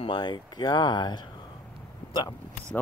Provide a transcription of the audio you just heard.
My God. Snow.